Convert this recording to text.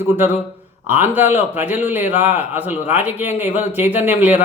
ఆంధ్రాలో ప్రజలు లేరా? అసలు రాజకీయంగా ఎవరు చైతన్యం లేరా?